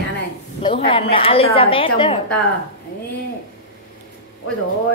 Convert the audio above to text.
Nữ hoàng là Elizabeth đó. Một tờ. Đấy. Ôi dồi ôi.